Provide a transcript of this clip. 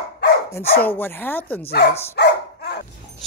And so what happens is,